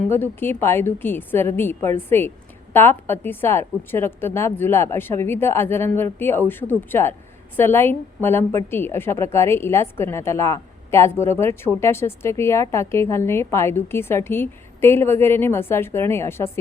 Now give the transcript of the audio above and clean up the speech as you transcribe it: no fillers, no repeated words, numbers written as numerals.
अंगदुखी, पायदुखी, सर्दी, पडसे, ताप, अतिसार, उच्च रक्तदाब, जुलाब अशा विविध आजारांवरती औषध उपचार, सलाईन, मलमपट्टी अशा प्रकारे इलाज करण्यात आला. त्याचबरोबर छोट्या शस्त्रक्रिया, टाके घालणे, पायदुखीसाठी तेल वगैरेने मसाज करणे अशा.